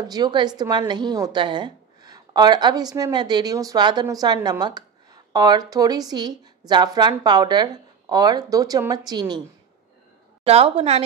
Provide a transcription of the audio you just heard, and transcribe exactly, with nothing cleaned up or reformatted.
सब्जियों का इस्तेमाल नहीं होता है। और अब इसमें मैं दे रही हूँ स्वाद अनुसार नमक और थोड़ी सी ज़ाफ़रान पाउडर और दो चम्मच चीनी। पुलाव बनाने।